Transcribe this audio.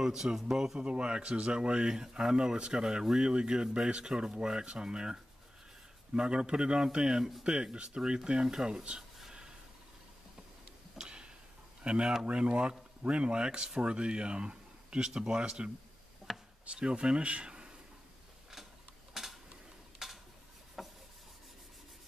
Coats of both of the waxes. That way I know it's got a really good base coat of wax on there. I'm not going to put it on thick, just 3 thin coats. And now Ren wax for the just the blasted steel finish.